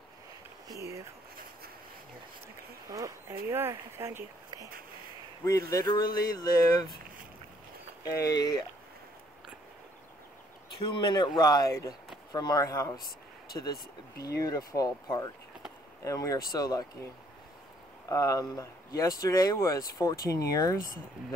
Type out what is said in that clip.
Beautiful. Here. Okay. Oh, there you are. I found you. Okay. We literally live a 2-minute ride from our house to this beautiful park, and we are so lucky. Yesterday was 14 years.